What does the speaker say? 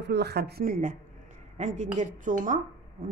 في الآخر. بسم الله. عندي ندير الثومه.